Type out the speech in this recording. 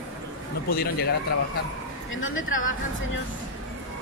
No pudieron llegar a trabajar. ¿En dónde trabajan, señor?